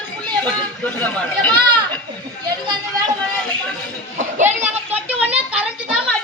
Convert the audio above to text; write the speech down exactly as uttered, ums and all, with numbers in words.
புள்ளையம்மா. தொட்டுதான் பாரு. ஏம்மா, எனக்கு அந்த வேலை வேணாம். எனக்கு அங்க தொட்டி உடனே கரண்ட் தான்.